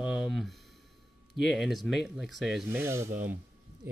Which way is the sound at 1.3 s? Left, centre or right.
Centre.